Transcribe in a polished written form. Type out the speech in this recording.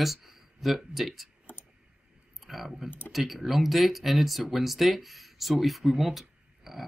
Us the date. We're going to take a long date, and it's a Wednesday. So if we want